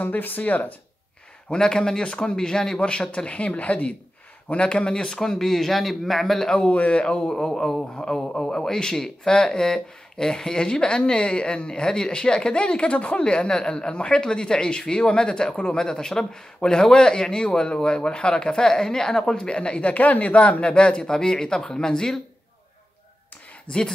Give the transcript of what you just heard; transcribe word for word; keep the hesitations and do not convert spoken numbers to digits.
تنظيف السيارات، هناك من يسكن بجانب ورشة تلحيم الحديد، هناك من يسكن بجانب معمل أو أو أو أو أو، أو، أو أي شيء. فيجب أن أن هذه الأشياء كذلك تدخل، لأن المحيط الذي تعيش فيه وماذا تأكل وماذا تشرب والهواء يعني والحركة. فهنا أنا قلت بأن إذا كان نظام نباتي طبيعي طبخ المنزل، زيت.